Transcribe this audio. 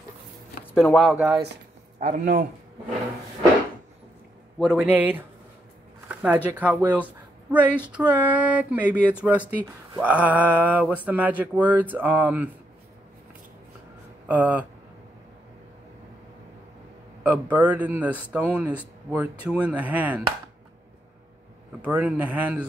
It's been a while, guys. I don't know. What do we need? Magic Hot Wheels racetrack. Maybe it's rusty. What's the magic words? A bird in the stone is worth two in the hand. A bird in the hand is